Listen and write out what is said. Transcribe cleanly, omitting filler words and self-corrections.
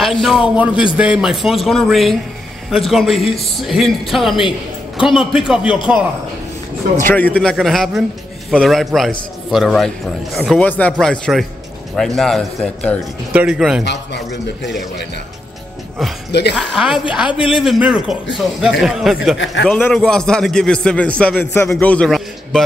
I know one of these days my phone's gonna ring. It's gonna be him telling me, come and pick up your car. So, Trey, you think that's gonna happen? For the right price. For the right price. Okay, what's that price, Trey? Right now it's at 30. 30 grand. Pop's not willing to pay that right now. I believe in miracles, so that's what I Don't let him go outside and give you seven goes around. But.